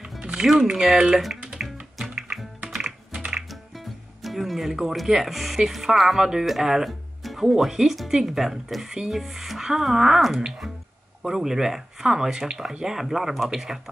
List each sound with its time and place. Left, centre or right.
0.2 s music: centre
0.7 s speech: centre
1.6 s music: centre
3.3 s music: centre
5.7 s speech: centre